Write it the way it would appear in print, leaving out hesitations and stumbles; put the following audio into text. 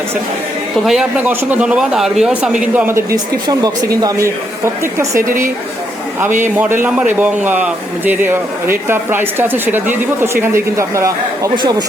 তো ভাইয়া, আপনাকে অসংখ্য ধন্যবাদ। আর ভিউয়ার্স, আমি কিন্তু আমাদের ডিসক্রিপশন বক্সে কিন্তু আমি প্রত্যেকটা সেটেরই আমি মডেল নাম্বার এবং যে রেটটা, প্রাইসটা আছে সেটা দিয়ে দিব। তো সেখান থেকে কিন্তু আপনারা অবশ্যই অবশ্যই।